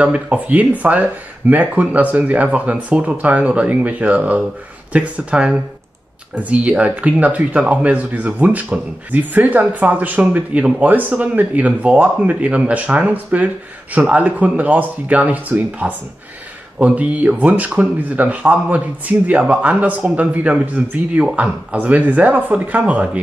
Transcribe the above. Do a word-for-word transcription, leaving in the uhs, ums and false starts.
Damit auf jeden Fall mehr Kunden, als wenn sie einfach ein Foto teilen oder irgendwelche äh, Texte teilen. Sie äh, kriegen natürlich dann auch mehr so diese Wunschkunden. Sie filtern quasi schon mit ihrem Äußeren, mit ihren Worten, mit ihrem Erscheinungsbild schon alle Kunden raus, die gar nicht zu ihnen passen. Und die Wunschkunden, die sie dann haben wollen, die ziehen sie aber andersrum dann wieder mit diesem Video an. Also wenn sie selber vor die Kamera gehen,